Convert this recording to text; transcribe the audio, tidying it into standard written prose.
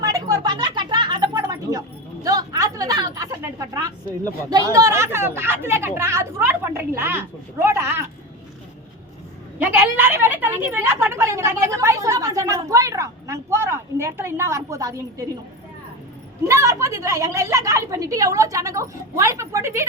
மடைக்கு ஒரு பங்களா கட்டுறான், அதை போட மாட்டீங்க. இதோ ஆத்துல தான் காசு கட்டுறான். இதோ இந்த ஒரு ஆத்துல கட்டுறான், அதுக்கு ரோடு பண்றீங்களா? ரோடா? எங்க எல்லாரும் வெளிய தள்ளிட்டு இதெல்லாம் பண்ண போறீங்க. நாங்க எங்க போய் சொல்ல மாட்டோம், நாங்க போயிடுறோம், நாங்க போறோம். இந்த இடத்துல என்ன வரப்போகுது அது எங்களுக்கு தெரியணும். என்ன வரப்போகுது இதுல? எங்களை எல்லாம் காலி பண்ணிட்டு எவ்வளவு ஜனங்க உழைப்பு போட்டு வீடு.